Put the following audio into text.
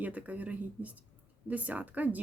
Є така вірогідність. Десятка.